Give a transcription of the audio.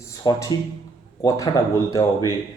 সঠিক কথাটা বলতে হবে।